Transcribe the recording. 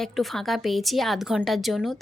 একটু ফাঁকা পেয়েছি আধ ঘন্টার জন্য।